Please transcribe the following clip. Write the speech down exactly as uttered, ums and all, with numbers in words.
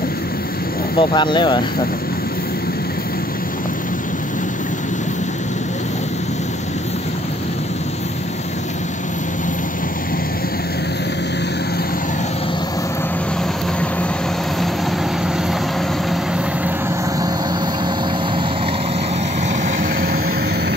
บ่พันเลยวะ